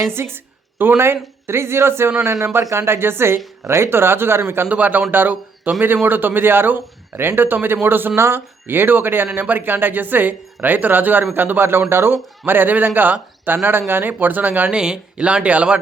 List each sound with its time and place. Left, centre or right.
0.1 s a woman's voice: right
4.7 s speech: right
14.7 s speech: centre